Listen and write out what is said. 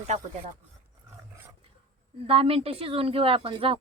टाकू त्यात आपण. 10 मिनटं शिजवून घेऊया आपण. झाकून.